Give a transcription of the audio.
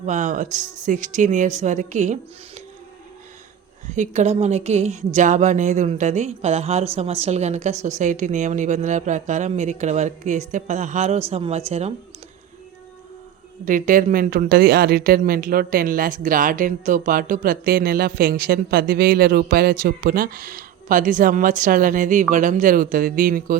16 years వరకు ఇక్కడ మనకి జాబ్ అనేది ఉంటుంది. 16 సంవత్సరాలు కనుక సొసైటీ నియమ నిబంధనల ప్రకారం మీరు ఇక్కడ వర్క్ చేస్తే 16వ సంవత్సరం రిటైర్మెంట్ ఉంటుంది. ఆ రిటైర్మెంట్లో 10 ల్యాక్స్ గ్రాడ్యుయేట్తో పాటు ప్రతి నెల పెన్షన్ 10,000 రూపాయల చొప్పున 10 సంవత్సరాలు అనేది ఇవ్వడం జరుగుతుంది. దీనికోసం.